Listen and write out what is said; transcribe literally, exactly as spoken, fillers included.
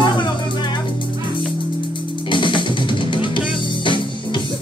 On his ass.